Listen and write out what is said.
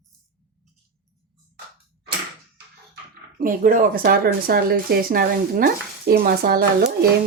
మీకు కూడా ఒకసారి రెండుసార్లు చేసినారంటున్నా ఈ మసాలాలో ఏం.